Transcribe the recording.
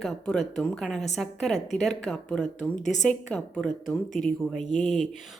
அப்புறத்தும் கனக சக்கரத் திடற்கு அப்புறத்தும் திசைக்கு அப்புறத்தும் திரிகுவையே.